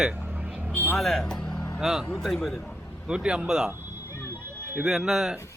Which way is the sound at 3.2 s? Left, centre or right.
Centre.